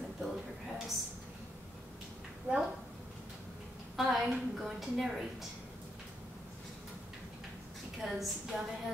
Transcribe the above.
Build her house. Well, I'm going to narrate because Yamaha.